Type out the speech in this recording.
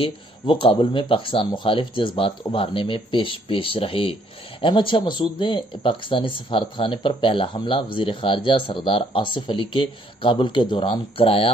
वो काबुल में पाकिस्तान मुखालिफ जज्बात उभारने में पेश पेश रहे। अहमद शाह मसूद ने पाकिस्तानी सफारत खाने पर पहला हमला वज़ीर ख़ारजा सरदार आसिफ अली के काबुल के दौरान कराया।